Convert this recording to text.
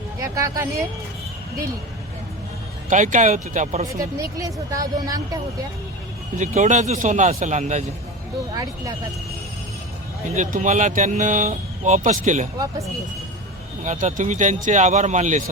या काकाने दिली. काय काय होतं त्या पर्समध्ये? त्याच्यात नेकलेस होता, दोन अंगठ्या होत्या. म्हणजे केवढ्याचं सोनं असेल अंदाजे? 2-2.5 लाखाचं. म्हणजे तुम्हाला त्यांना वापस केलं? वापस केली. मग आता तुम्ही त्यांचे आभार मानले.